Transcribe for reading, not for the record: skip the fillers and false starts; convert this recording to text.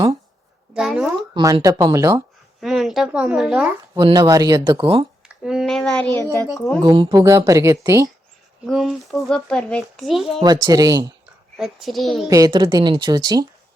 ధను మంటపములో మంటపములో ఉన్నవారి యొద్దకు ఉన్నవారి యొద్దకు గుంపుగా పరిగెత్తి గుంపుగా పరిగెత్తి వచ్చిరి. వచ్చిరి. పేతురు దీనిని చూచి.